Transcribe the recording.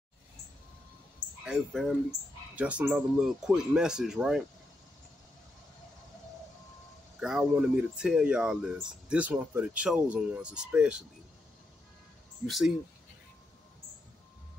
Hey family, just another little quick message, right? God wanted me to tell y'all this. This one for the chosen ones especially. You see,